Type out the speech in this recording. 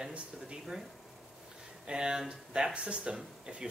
Ends to the D-brane. And that system, if you